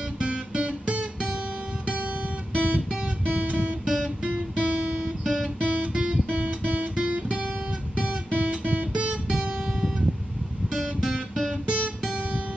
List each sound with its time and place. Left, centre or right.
0.2 s guitar: right
2.5 s guitar: right
3.8 s guitar: centre
4.2 s music: right
5.2 s guitar: centre
5.6 s guitar: right
9.3 s music: centre